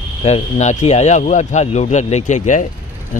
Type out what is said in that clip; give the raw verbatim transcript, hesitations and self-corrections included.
फिर नाती आया हुआ था, लोडर लेके गए।